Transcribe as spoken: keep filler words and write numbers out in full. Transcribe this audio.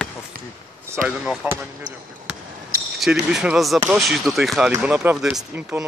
Of, I don't know how many million people. Chcielibyśmy Was zaprosić do tej hali, bo naprawdę jest imponująca.